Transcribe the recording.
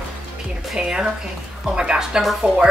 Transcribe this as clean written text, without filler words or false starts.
Peter Pan, okay. Oh my gosh, number 4.